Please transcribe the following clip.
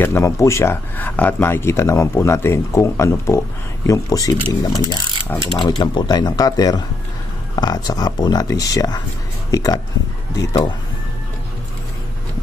Naman po siya at makikita naman po natin kung ano po yung posibleng laman niya. Gumamit lang po tayo ng cutter at saka po natin siya i-cut dito.